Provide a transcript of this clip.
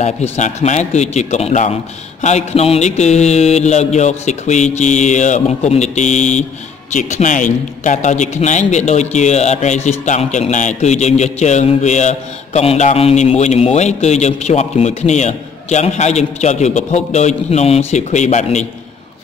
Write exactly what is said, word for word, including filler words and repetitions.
ដែលភាសាខ្មែរគឺជាកុងដង់។ ហើយក្នុងនេះគឺលើកយកសៀគ្វីជាបង្គំនីតិជាខ្នែង។ ការតជាខ្នែងវាដូចជា resistance ចឹងដែរ គឺយើងយកជើងវាកុងដង់នីមួយៗ គឺយើងភ្ជាប់ជាមួយគ្នាចឹង ហើយយើងភ្ជាប់ជាមួយប្រភពដូចក្នុងសៀគ្វីបែបនេះ។